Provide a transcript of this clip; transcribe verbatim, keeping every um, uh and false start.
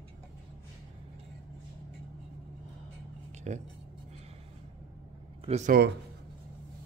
이렇게. 그래서.